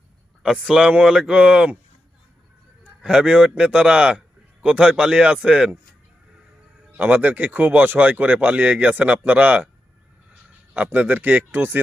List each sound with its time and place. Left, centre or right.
0.4 s a man's voice: centre
3.0 s a man's voice: centre
6.9 s speech: right
10.9 s speech: right